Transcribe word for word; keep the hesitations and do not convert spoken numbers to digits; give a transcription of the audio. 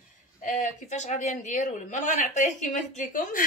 آه كيفاش غادي ندير ولما غنعطيه كما قلت لكم.